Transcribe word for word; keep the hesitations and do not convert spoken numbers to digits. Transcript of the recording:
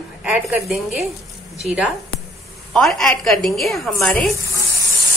Add कर देंगे जीरा और ऐड कर देंगे हमारे।